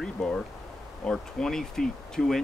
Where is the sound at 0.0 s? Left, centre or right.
Centre.